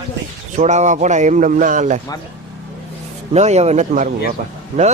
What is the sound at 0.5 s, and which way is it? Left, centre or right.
A man's voice, right.